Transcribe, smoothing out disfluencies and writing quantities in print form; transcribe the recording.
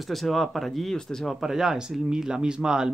Usted se va para allí, usted se va para allá, es la misma alma.